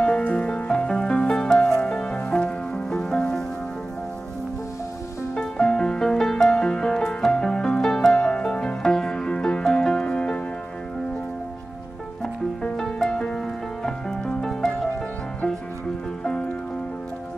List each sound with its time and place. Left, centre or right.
0.0 s music: centre
5.3 s music: centre
12.2 s music: centre